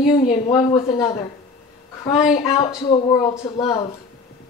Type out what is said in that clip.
Union one with another, crying out to a world to love.